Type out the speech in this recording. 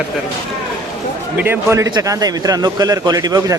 Medium क्वालिटीचा कांदा आहे मित्रांनो. कलर क्वालिटी बघू शकता.